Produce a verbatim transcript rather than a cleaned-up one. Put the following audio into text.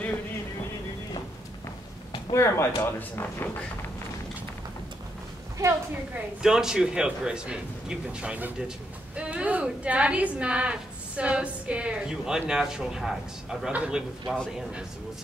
Where are my daughters and the Duke? Hail to your grace. Don't you hail grace me. You've been trying to ditch me. Ooh, Daddy's mad. So scared. You unnatural hags. I'd rather live with wild animals than with